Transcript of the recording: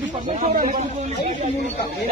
ಪರಮೇಶ್ವರ ನೇತೃತ್ವದಲ್ಲಿ. ಮೂಲಕ.